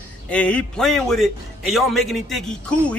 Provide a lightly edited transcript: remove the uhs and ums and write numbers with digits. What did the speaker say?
And he playing with it, and y'all making him think he cool.